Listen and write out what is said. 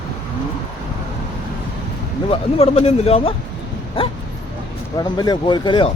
ഇന്ന് വടംവലി ഒന്നുമില്ല മാമ? വടംവലിയോ കോൽക്കളിയോ?